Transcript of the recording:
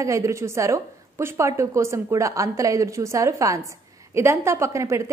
ఎదురు చూశారో పుష్ప 2 కోసం కూడా అంతలా ఎదురు చూశారు ఫ్యాన్స్. ఇదంతా పక్కన పెడితే.